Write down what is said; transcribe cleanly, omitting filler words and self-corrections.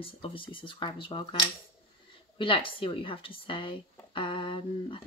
Obviously subscribe as well, guys. We like to see what you have to say. I